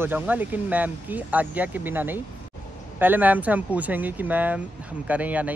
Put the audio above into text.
हो जाऊंगा, लेकिन मैम की आज्ञा के बिना नहीं। पहले मैम से हम पूछेंगे कि मैम हम करें या नहीं।